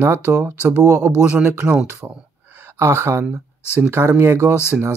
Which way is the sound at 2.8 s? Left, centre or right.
Right.